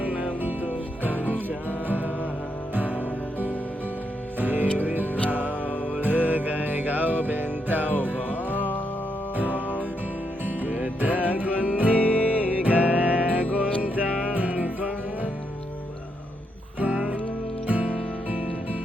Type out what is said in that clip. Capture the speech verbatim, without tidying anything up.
นำทุกข์กันชา ชีวิตเราเหลือใครเขาเป็นเจ้าของ เมื่อเธอคนนี้แก่คนจังฝัน ฝัน